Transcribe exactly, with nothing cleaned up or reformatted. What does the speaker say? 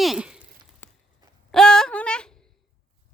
เออมึงนะ